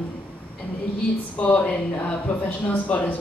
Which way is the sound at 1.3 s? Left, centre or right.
Left.